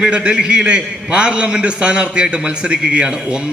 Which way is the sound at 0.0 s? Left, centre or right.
Right.